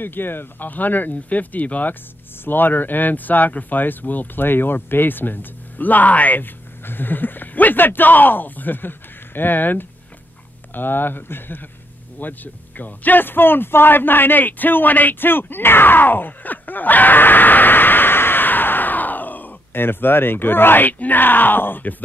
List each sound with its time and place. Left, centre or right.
0.0 s a man's voice: left